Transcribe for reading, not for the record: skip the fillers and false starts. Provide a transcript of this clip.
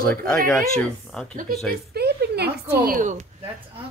Like, I got you. I'll keep you safe. Look at this baby next to you. That's Uncle.